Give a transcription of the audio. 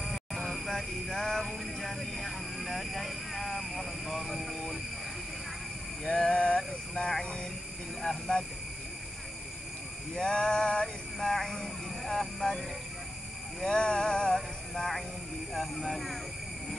فإذا هم جميع لدينا محضرون. يا إسماعيل بن أحمد، يا إسماعيل بن أحمد، يا إسماعيل بن أحمد.